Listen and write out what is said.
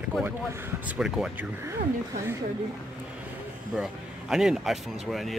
To God. I swear to God, Drew. I need a new phone charger. Bro, I need an iPhone's what I need.